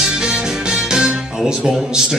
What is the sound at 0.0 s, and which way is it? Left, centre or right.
Music, centre.